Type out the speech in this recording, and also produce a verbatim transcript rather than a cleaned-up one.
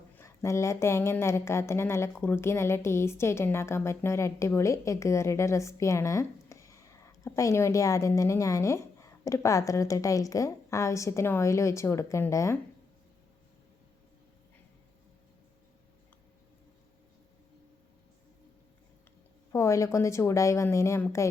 നല്ല തേങ്ങ നരക്കാത്തന്നെ നല്ല കുറുകി നല്ല ടേസ്റ്റി ആയിട്ട് ഉണ്ടാക്കാൻ പറ്റുന്ന ഒരു അടിപൊളി എഗ്ഗ് കറിയുടെ റെസിപ്പിയാണ്. അപ്പോൾ അതിന് വേണ്ടി ആദ്യം തന്നെ ഞാൻ ഒരു പാത്രം എടുത്തിട്ട് അതിലേക്ക് ആവശ്യത്തിന് ഓയിൽ ഒഴിച്ച് കൊടുക്കുന്നുണ്ട്. അപ്പോൾ ഓയിലൊക്കെ ഒന്ന് ചൂടായി വന്നതിന് നമുക്ക്.